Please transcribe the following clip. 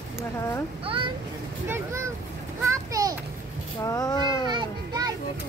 On the blue puppet. Wow.